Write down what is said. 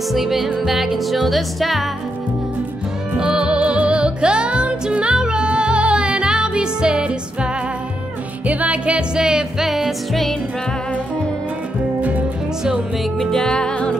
Sleeping back and shoulders tight. Oh, come tomorrow and I'll be satisfied if I catch that fast train ride. So make me down.